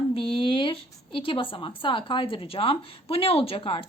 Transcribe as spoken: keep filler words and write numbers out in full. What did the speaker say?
bir, iki basamak sağa kaydıracağım. Bu ne olacak artık?